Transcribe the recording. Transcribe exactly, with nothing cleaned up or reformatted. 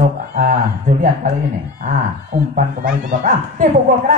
Ah, Julian kali ini. Ah, umpan kembali ke belakang, dipukul keras.